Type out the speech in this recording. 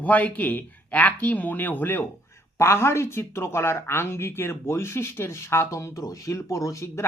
উভয়কে একই মনে হলেও পাহাড়ি চিত্রকলার আঙ্গিকের বৈশিষ্ট্যের স্বাতন্ত্র্য শিল্প রসিকদের।